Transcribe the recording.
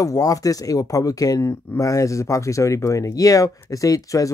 Loftis, a Republican, manages approximately $70 billion a year. The state treasury.